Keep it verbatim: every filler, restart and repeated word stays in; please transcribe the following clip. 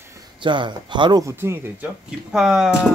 자, 바로 부팅이 됐죠. 기판.